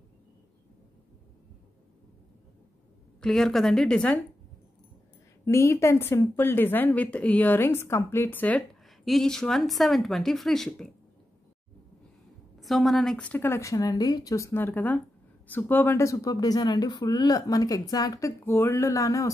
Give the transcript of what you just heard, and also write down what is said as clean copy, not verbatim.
Clear కదండి design? Neat and simple design with earrings, complete set, each one 720, free shipping. So మన next collection అండి, చూస్తున్నారు కదా, superb అంటే సూపర్బ్ design అండి. ఫుల్ మనకి ఎగ్జాక్ట్ గోల్డ్ లానే.